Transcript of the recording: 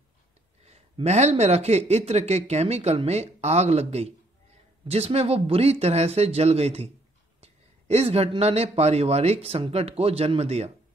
महल में रखे इत्र के केमिकल में आग लग गई, जिसमें वो बुरी तरह से जल गई थी। इस घटना ने पारिवारिक संकट को जन्म दिया।